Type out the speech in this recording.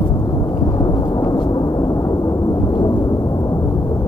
(no speech)